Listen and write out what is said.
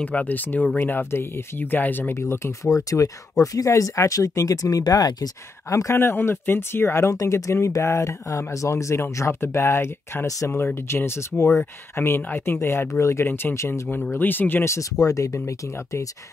About this new arena update, if you guys are maybe looking forward to it, or if you guys actually think it's gonna be bad, because I'm kind of on the fence here. I don't think it's gonna be bad, as long as they don't drop the bag, kind of similar to Genesis War. I mean, I think they had really good intentions when releasing Genesis War. They've been making updates.